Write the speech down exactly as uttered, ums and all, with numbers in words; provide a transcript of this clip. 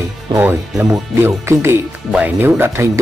Ngồi là một điều kiêng kỵ, bởi nếu đặt hình.